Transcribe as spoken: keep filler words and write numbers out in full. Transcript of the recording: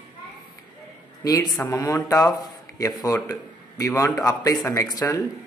Need some amount of effort. We want to apply some external.